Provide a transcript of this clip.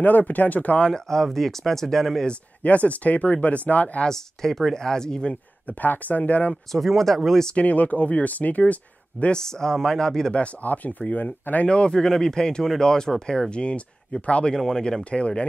Another potential con of the expensive denim is, yes, it's tapered, but it's not as tapered as even the PacSun denim. So if you want that really skinny look over your sneakers, this might not be the best option for you. And I know if you're gonna be paying $200 for a pair of jeans, you're probably gonna wanna get them tailored.